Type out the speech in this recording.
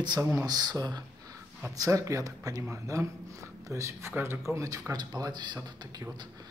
У нас от церкви, я так понимаю, да? То есть в каждой комнате, в каждой палате висят вот такие вот.